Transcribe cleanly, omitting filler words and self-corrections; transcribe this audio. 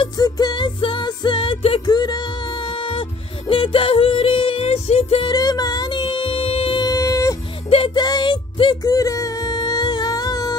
つけさせてくれ。寝たふりしてる間に出て行ってくれ。